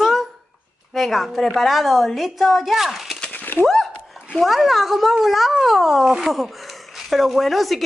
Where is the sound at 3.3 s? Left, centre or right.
Left.